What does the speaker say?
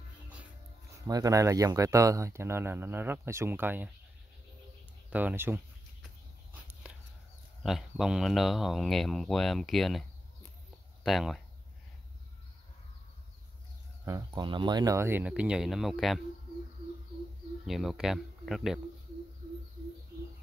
Mấy cái này là dòng cây tơ thôi, cho nên là nó rất là sung cây nha. Tơ nó sung. Đây, bông nó nở hồi ngày hôm qua hôm kia này, tàn rồi. Đó, còn nó mới nở thì nó cái nhụy nó màu cam, nhụy màu cam rất đẹp.